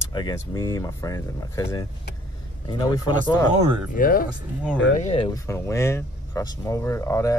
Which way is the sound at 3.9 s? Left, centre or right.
Left.